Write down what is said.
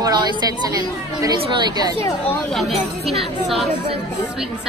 What all he said's in it, but it's really good. And then peanut sauce and sweet and sour.